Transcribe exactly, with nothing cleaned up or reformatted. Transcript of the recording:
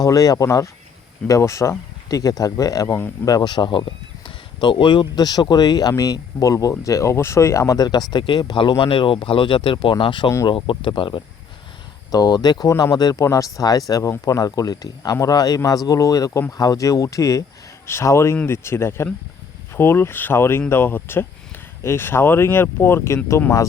তাহলেই আপনার ব্যবসা টিকে থাকবে এবং ব্যবসা হবে। তো ওই উদ্দেশ্য করেই আমি বলবো যে অবশ্যই আমাদের কাছ থেকে ভালো মানের ও ভালো জাতের পোনা সংগ্রহ করতে পারবেন। তো দেখুন আমাদের পোনার সাইজ এবং পোনার কোয়ালিটি। আমরা এই মাছগুলো এরকম হাউজে উঠিয়ে শাওয়ারিং দিচ্ছি, দেখেন ফুল শাওয়ারিং দেওয়া হচ্ছে। এই শাওয়ারিংয়ের পর কিন্তু মাছ।